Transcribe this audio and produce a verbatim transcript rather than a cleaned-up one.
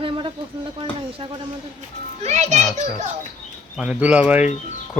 আমারা পছন্দ করে না, হিংসা করে আমাদের সাথে। আচ্ছা আচ্ছা, মানে দুলাভাই।